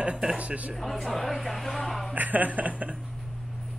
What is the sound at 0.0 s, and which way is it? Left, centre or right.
Speech, right.